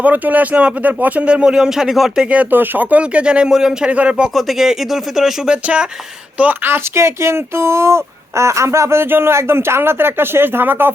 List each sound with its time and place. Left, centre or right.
0.0 s speech: right; by 2.2 s centre
2.3 s speech: right
4.4 s speech: centre
5.6 s speech: centre